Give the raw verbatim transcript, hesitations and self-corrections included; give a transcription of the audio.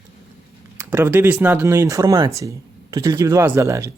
Правдивість наданої інформації, то тільки від вас залежить.